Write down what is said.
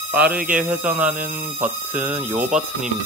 빠르게 회전하는 버튼, 요 버튼입니다.